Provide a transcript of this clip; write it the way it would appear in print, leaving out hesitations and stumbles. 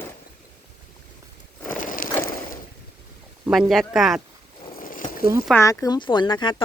บรรยากาศ ครึ้มฟ้าครึ้มฝนนะคะ